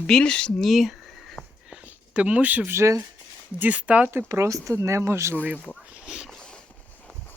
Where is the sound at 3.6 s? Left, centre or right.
Centre.